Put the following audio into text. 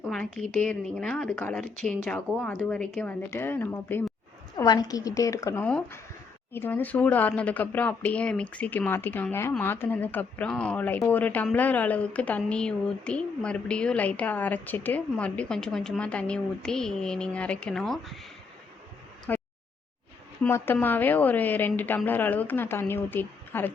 வணக்கிக்கிட்டே இருந்தீங்கன்னா அது colour change ஆகும். அது வரைக்கும் வந்துட்டு நம்ம அப்படியே வணக்கிக்கிட்டே இருக்கணும். இது வந்து சூடு ஆறுனதுக்கப்புறம் அப்படியே மிக்சிக்கு மாற்றிக்கோங்க. மாற்றினதுக்கப்புறம் ஒரு டம்ளர் அளவுக்கு தண்ணி ஊற்றி மறுபடியும் லைட்டாக அரைச்சிட்டு மறுபடியும் கொஞ்சம் கொஞ்சமாக தண்ணி ஊற்றி நீங்கள் அரைக்கணும். மொத்தமாகவே ஒரு 2 டம்ளர் அளவுக்கு நான் தண்ணி ஊற்றி.